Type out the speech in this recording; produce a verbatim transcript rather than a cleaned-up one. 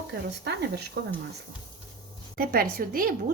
Поки розтане вершкове масло. Тепер сюди буду